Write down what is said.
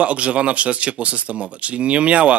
ogrzewana przez ciepło systemowe, czyli nie miała